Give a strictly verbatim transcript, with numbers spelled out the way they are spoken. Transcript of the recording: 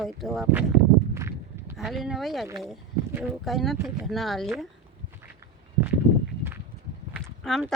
હોય તો આપણે હાલીને વયા જઈએ, એવું કાંઈ નથી કે ના હાલીએ. આમ તો.